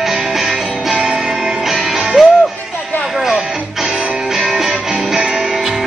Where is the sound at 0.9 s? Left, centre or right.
Right.